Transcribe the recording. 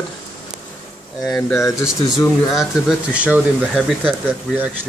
And just to zoom you out a bit to show them the habitat that we actually